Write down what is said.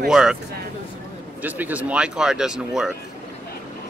Work, just because my car doesn't work.